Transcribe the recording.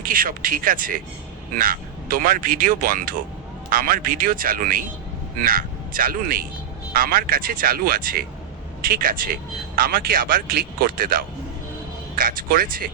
কি সব ঠিক আছে? না, তোমার ভিডিও বন্ধ। আমার ভিডিও চালু নেই? না, চালু নেই। আমার কাছে চালু আছে। ঠিক আছে, আমাকে আবার ক্লিক করতে দাও। কাজ করেছে?